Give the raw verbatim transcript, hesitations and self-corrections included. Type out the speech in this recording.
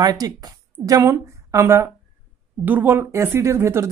যেমন আমরা দুর্বল অ্যাসিডের ভেতর।